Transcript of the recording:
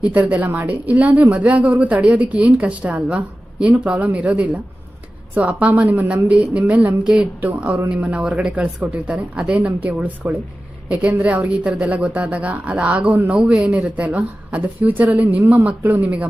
ಈ ಥರದ್ದೆಲ್ಲ ಮಾಡಿ. ಇಲ್ಲಾಂದ್ರೆ ಮದುವೆ ಆಗೋವರೆಗೂ ತಡೆಯೋದಕ್ಕೆ ಏನು ಕಷ್ಟ ಅಲ್ವಾ? ಏನು ಪ್ರಾಬ್ಲಮ್ ಇರೋದಿಲ್ಲ. ಸೊ ಅಪ್ಪ ಅಮ್ಮ ನಿಮ್ಮನ್ನು ನಂಬಿ, ನಿಮ್ಮ ಮೇಲೆ ನಂಬಿಕೆ ಇಟ್ಟು ಅವರು ನಿಮ್ಮನ್ನ ಹೊರಗಡೆ ಕಳಿಸ್ಕೊಟ್ಟಿರ್ತಾರೆ. ಅದೇ ನಂಬಿಕೆ ಉಳಿಸ್ಕೊಳ್ಳಿ. ಯಾಕೆಂದ್ರೆ ಅವ್ರಿಗೆ ಈ ಥರದ್ದೆಲ್ಲ ಗೊತ್ತಾದಾಗ ಅದು ಆಗೋ ನೋವು ಏನಿರುತ್ತೆ ಅಲ್ವಾ, ಅದು ಫ್ಯೂಚರಲ್ಲಿ ನಿಮ್ಮ ಮಕ್ಕಳು ನಿಮಗೆ.